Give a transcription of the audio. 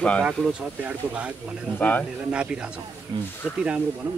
बाक्लो छ प्याडको भाग भनेर चाहिँ हामीले यसलाई नापिरहेछौँ। जति राम्रो भनौँ।